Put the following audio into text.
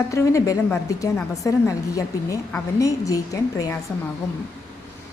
ശത്രുവിന് ബലം വർദ്ധിക്കാൻ അവസരം നൽകിയാൽ പിന്നെ അവനെ ജയിക്കാൻ പ്രയാസമാകും.